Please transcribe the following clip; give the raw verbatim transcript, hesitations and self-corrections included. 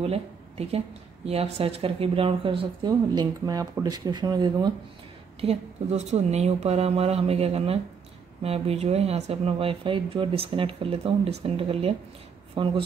है, ठीक है। ये आप सर्च करके भी डाउनलोड कर सकते हो, लिंक मैं आपको डिस्क्रिप्शन में दे दूँगा, ठीक है। तो दोस्तों नहीं हो पा रहा हमारा, हमें क्या करना है, मैं अभी जो है यहाँ से अपना वाईफाई जो है डिस्कनेक्ट कर लेता हूँ। डिस्कनेक्ट कर लिया, फ़ोन को।